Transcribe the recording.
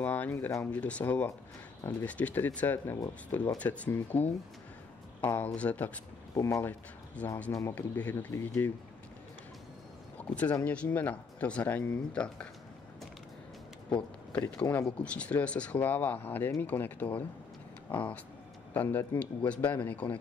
Která může dosahovat 240 nebo 120 snímků a lze tak zpomalit záznam a průběh jednotlivých dějů. Pokud se zaměříme na rozhraní, tak pod krytkou na boku přístroje se schovává HDMI konektor a standardní USB mini konektor.